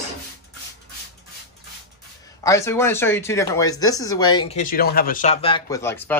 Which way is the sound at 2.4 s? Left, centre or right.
Centre.